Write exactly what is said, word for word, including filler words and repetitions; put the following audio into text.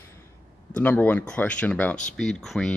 The number one question about Speed Queen.